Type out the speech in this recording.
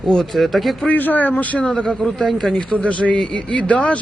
От, так як проїжджає машина така крутенька, ніхто даже і даже.